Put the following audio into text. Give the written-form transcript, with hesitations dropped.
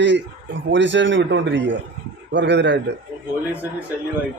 Police സ്റ്റേഷനിൽ വിട്ടുകൊണ്ടിരിക്കുക ഇവർക്കെതിരായിട്ട്. പോലീസിന് ശല്യമായി.